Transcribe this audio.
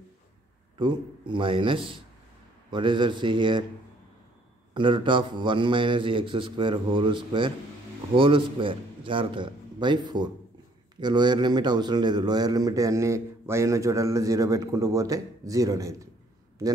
2 minus, what is that? See here, under root of 1 minus x square whole square, whole square, జాగ్రత్తగా, by four. ఇక lower limit అవసరం లేదు. Lower limit అన్ని Y ఉన్న చోటల్లో zero పెట్టుకుంటూ పోతే జీరో అవుతుంది.